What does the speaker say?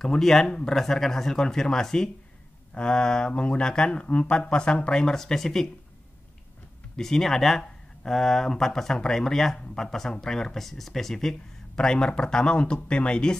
Kemudian berdasarkan hasil konfirmasi menggunakan 4 pasang primer spesifik. Di sini ada 4 pasang primer ya, 4 pasang primer spesifik. Primer pertama untuk P. maydis,